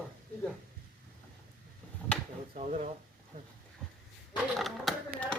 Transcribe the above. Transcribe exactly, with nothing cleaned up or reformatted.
Tiga.